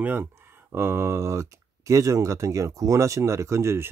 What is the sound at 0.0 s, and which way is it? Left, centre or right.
Speech, right.